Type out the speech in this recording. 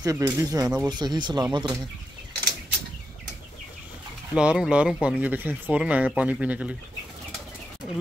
के बेबीज जो है ना वो सही सलामत रहें। ला रहा हूँ पानी, ये देखें फ़ौरन आए हैं पानी पीने के लिए।